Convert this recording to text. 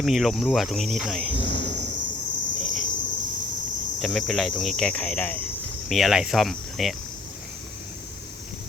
มีลมรั่วตรงนี้นิดหน่อย นี่ แต่ไม่เป็นไรตรงนี้แก้ไขได้ มีอะไรซ่อมเนี่ย